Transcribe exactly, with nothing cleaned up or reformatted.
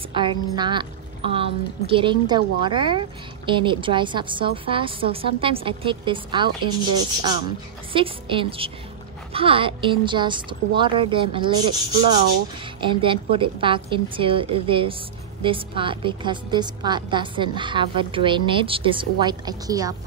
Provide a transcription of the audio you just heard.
Are not um, getting the water and it dries up so fast. So sometimes I take this out in this um, six inch pot and just water them and let it flow, and then put it back into this this pot, because this pot doesn't have a drainage, this white IKEA pot.